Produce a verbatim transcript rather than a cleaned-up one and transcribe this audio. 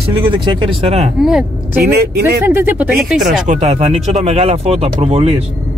Λίγο δεξιά και αριστερά. Ναι, το... είναι, δεν είναι φαίνεται τίποτα, είναι πίσα. Σκοτά. Θα ανοίξω τα μεγάλα φώτα προβολής.